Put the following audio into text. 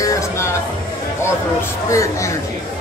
Harris Knight, author of Spirit Energy.